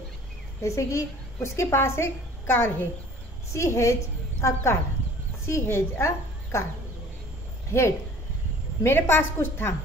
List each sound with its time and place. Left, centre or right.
0.6 s a woman's voice: left
3.5 s speech: left
5.5 s a woman's voice: left
8.8 s a woman's voice: left